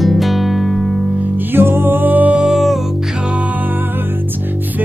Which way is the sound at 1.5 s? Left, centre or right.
Right.